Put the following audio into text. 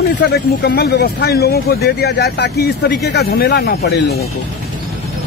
नहीं सर, एक मुकम्मल व्यवस्था इन लोगों को दे दिया जाए ताकि इस तरीके का झमेला ना पड़े इन लोगों को।